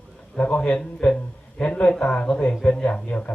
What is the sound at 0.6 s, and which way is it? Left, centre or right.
A man's voice, centre.